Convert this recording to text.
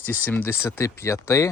275.